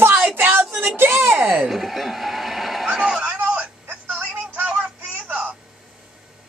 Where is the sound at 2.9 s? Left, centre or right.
Right.